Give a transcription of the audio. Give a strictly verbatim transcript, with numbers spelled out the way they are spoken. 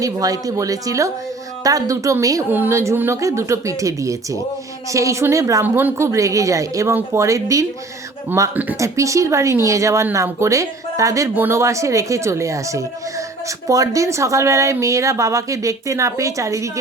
ভয়তে বলেছিল তার দুটো মেয়ে উমনো ঝুমনোকে দুটো পিঠে দিয়েছে। সেই শুনে ব্রাহ্মণ খুব রেগে যায় এবং পরের দিন মা পিসির বাড়ি নিয়ে যাওয়ার নাম করে তাদের বনবাসে রেখে চলে আসে। পরদিন সকালবেলায় মেয়েরা বাবাকে দেখতে না পেয়ে চারিদিকে।